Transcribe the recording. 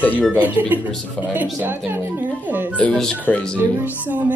That you were about to be crucified or something. Like, nervous. It was crazy. There were so many.